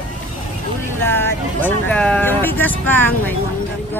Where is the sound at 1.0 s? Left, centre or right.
Centre.